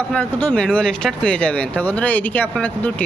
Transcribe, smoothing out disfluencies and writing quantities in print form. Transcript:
আপনারা কিন্তু manual start পেয়ে যাবেন। তো বন্ধুরা, এদিকে আপনারা কিন্তু